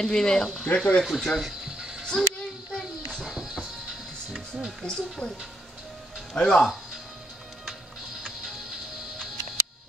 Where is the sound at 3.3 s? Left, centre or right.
Centre.